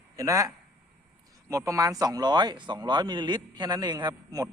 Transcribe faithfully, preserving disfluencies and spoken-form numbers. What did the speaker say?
เห็นไหมฮะ หมดประมาณ สองร้อย สองร้อยมิลลิลิตรแค่นั้นเองครับ หมด